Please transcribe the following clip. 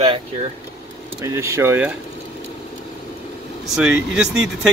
Back here, let me just show you. So you just need to take